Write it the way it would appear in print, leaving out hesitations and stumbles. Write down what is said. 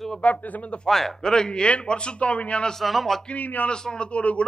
Baptism in the fire? பிறகு ஏன் பரிசுத்தாவியின் ஞானஸ்நானம் அக்கினி ஞானஸ்நானத்தோடு கூட